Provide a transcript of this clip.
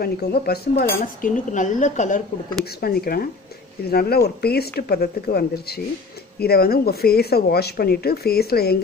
பண்ணிக்கோங்க. பசும்பால் ஆனால் ஸ்கின்னுக்கு நல்ல கலர் கொடுத்து மிக்ஸ் பண்ணிக்கிறேன். இது நல்ல ஒரு பேஸ்ட்டு பதத்துக்கு வந்துருச்சு. இதை வந்து உங்கள் ஃபேஸை வாஷ் பண்ணிவிட்டு ஃபேஸில் எங்கே